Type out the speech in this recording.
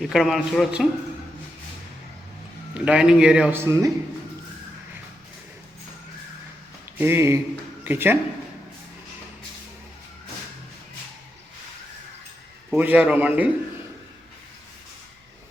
ఇక్కడ మనం చూడొచ్చు, డైనింగ్ ఏరియా వస్తుంది. ఇది కిచెన్, పూజా రూమ్ అండి.